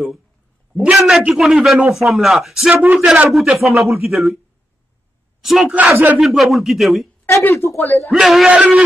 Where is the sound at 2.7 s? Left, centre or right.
Right.